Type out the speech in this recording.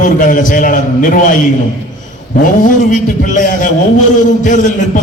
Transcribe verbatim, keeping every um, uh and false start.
கழக செயலாளர் நிர்வாகிகளும் ஒவ்வொரு வீட்டு பிள்ளையாக ஒவ்வொருவரும் தேர்தல் நிற்ப.